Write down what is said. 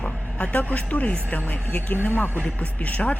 А також туристами, яким нема куди поспішати.